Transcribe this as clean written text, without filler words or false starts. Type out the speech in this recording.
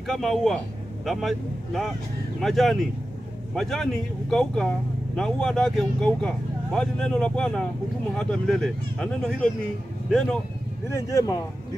Kama ua la majani. Majani hukauka na ua lake hukauka, bali neno la Bwana hudumu hata milele. Na neno hilo ni neno lile njema.